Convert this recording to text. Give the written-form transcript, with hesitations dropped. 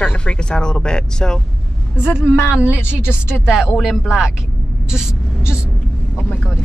Starting to freak us out a little bit, so. There's a man literally just stood there all in black. Just, oh my God.